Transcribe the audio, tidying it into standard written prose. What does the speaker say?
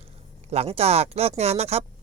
หลังจากเลิกงานนะครับ